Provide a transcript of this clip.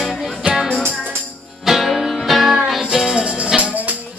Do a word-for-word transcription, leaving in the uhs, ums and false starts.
It's Valentine's Day by day.